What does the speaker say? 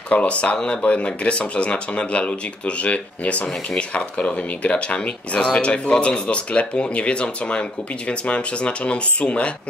Kolosalne, bo jednak gry są przeznaczone dla ludzi, którzy nie są jakimiś hardkorowymi graczami i zazwyczaj wchodząc do sklepu nie wiedzą, co mają kupić, więc mają przeznaczoną sumę.